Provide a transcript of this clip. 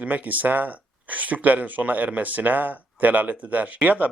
Ise küslüklerin sona ermesine delalet eder. Rüyada.